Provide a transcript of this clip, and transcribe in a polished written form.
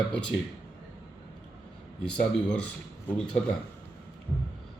પછી હિસાબી વર્ષ પૂરું થતાં.